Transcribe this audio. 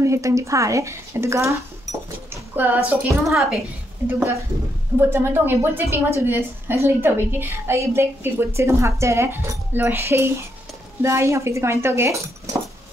ꯍꯦꯛꯇꯪꯗꯤ ꯐꯥꯔꯦ। ꯑꯗꯨꯒ स्टॉकिंग ꯑꯃ ꯍꯥꯞꯄꯦ। ꯑꯗꯨꯒ ꯕꯨꯠꯁ ꯑꯃ ꯇꯣꯡꯉꯦ। ꯕꯨꯠꯁꯦ ꯄꯤꯡ ꯃꯆꯨꯗꯤ ꯂꯩꯇꯕꯒꯤ ꯑꯩ ꯕ꯭ꯂꯦꯛꯀꯤ ꯕꯨꯠꯁꯦ ꯑꯗꯨꯝ ꯍꯥꯞꯆꯔꯦ। ꯂꯣꯏꯔꯦ। ꯑꯗꯣ ꯑꯩ ꯑꯥꯎꯠꯐꯤꯠꯁꯦ ꯀꯃꯥꯏꯅ ꯇꯧꯒꯦ?